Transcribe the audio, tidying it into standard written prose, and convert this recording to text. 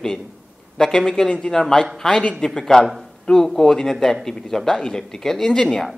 The chemical engineer might find it difficult to coordinate the activities of the electrical engineer.